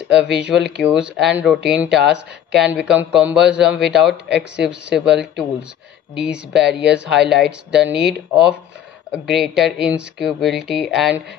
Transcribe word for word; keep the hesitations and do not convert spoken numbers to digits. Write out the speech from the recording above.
uh, visual cues, and routine tasks can become cumbersome without accessible tools. These barriers highlights the need of greater inclusivity and